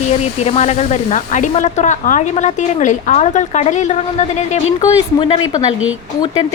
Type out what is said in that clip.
ഏറിയ തിരമാലകൾ വരുന്ന അടിമലത്തുറ, ആഴിമല തീരങ്ങളിൽ ആളുകൾ കടലിലിറങ്ങുന്നതിനെതിരെ ഇൻകോയിസ് മുന്നറിയിപ്പ് നൽകി. കൂറ്റൻ